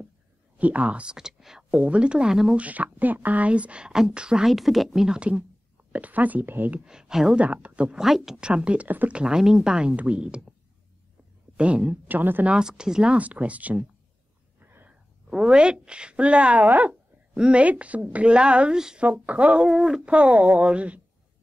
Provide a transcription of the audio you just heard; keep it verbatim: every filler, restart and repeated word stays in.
He asked. All the little animals shut their eyes and tried forget-me-notting, but Fuzzypeg held up the white trumpet of the climbing bindweed. Then Jonathan asked his last question. Which flower makes gloves for cold paws?